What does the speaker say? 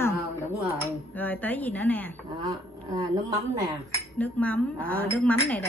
Đúng rồi. Rồi tới gì nữa nè? Đó, nước mắm nè. Nước mắm. Đó. Nước mắm này.